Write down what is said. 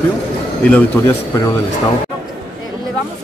Y la Auditoría Superior del Estado. Le vamos.